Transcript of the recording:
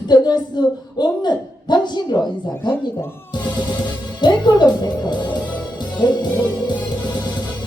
떠날 수 없는 당신으로 인사 갑니다. 앵콜 갑니다. 앵콜. 앵콜.